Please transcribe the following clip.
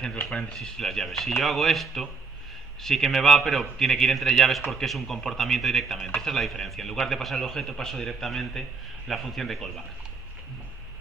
Entre los paréntesis y las llaves. Si yo hago esto, sí que me va, pero tiene que ir entre llaves porque es un comportamiento directamente. Esta es la diferencia. En lugar de pasar el objeto, paso directamente la función de callback.